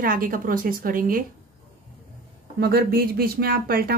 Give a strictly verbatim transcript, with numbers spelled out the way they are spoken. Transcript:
आगे का प्रोसेस करेंगे, मगर बीच बीच में आप पलटा।